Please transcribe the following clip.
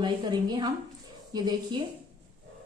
गोलाई करेंगे हम। ये देखिए।